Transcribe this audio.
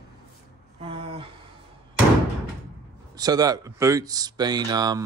So that boot's been